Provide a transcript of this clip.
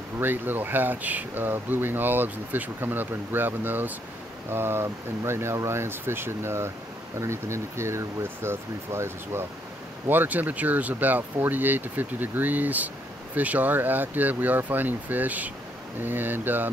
Great little hatch, bluewing olives, and the fish were coming up and grabbing those. And right now Ryan's fishing underneath an indicator with three flies as well. Water temperature is about 48 to 50 degrees. Fish are active. We are finding fish, and